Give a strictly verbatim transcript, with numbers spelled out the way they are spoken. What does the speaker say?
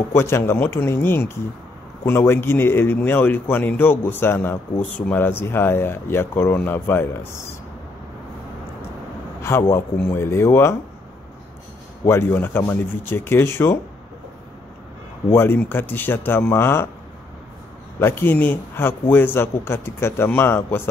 Kwa changamoto ni nyingi, kuna wengine elimu yao ilikuwa ni ndogo sana kuhusu maradhi haya ya coronavirus. Hawakumwelewa, waliona kama ni vichekesho, walimkatisha tamaa, lakini hakuweza kukatika tamaa kwa.